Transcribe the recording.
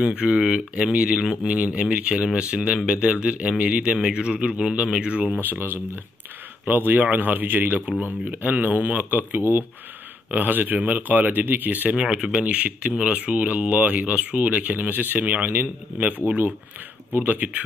Çünkü emiril müminin emir kelimesinden bedeldir. Emiri de mecrurdur. Bunun da mecrur olması lazımdı. Radıyya an harfi ceriyle kullanılıyor. Ennehu muhakkak ki o Hazreti Ömer kâle dedi ki semi'tu ben işittim Resulallahi. Rasule kelimesi semi'anin mef'ulu. Buradaki